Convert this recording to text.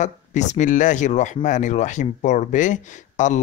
বিসমিল্লাহির রহমানির রহিম পড়বে।